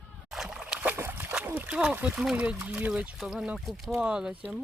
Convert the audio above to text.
Отак от моя дівочка, вона купалася.